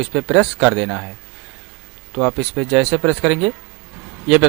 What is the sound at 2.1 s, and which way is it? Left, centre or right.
Speech, centre.